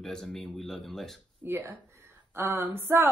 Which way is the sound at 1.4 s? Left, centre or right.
Right.